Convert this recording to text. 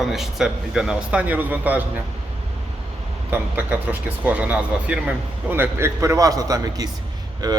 Що це йде на останнє розвантаження. Там така трошки схожа назва фірми. Ну, як переважно там якісь.